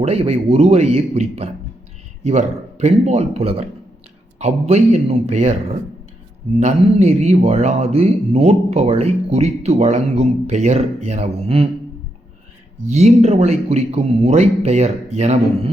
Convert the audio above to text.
இவை ஒருவரையே குறிப்பன. இவர் பெண்பால் புலவர். ஔவை என்னும் பெயர் நன்னெறி வழாது நோற்பவளை குறித்து வழங்கும் பெயர் எனவும், ஈன்றவளை குறிக்கும் முறைப்பெயர் எனவும்.